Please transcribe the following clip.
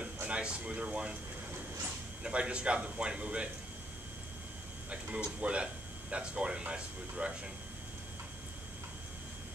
A nice smoother one. And if I just grab the point and move it, I can move where that's going in a nice smooth direction.